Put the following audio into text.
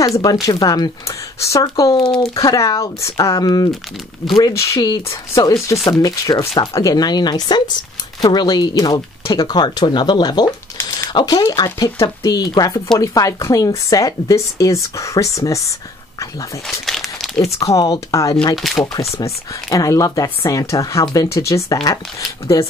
Has a bunch of circle cutouts, grid sheets. So it's just a mixture of stuff. Again, 99 cents to really, you know, take a card to another level. Okay, I picked up the Graphic 45 Cling set. This is Christmas. I love it. It's called Night Before Christmas, and I love that Santa. How vintage is that? There's